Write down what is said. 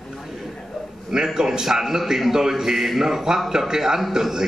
Nếu cộng sản nó tìm tôi thì nó khoác cho cái án tử hình.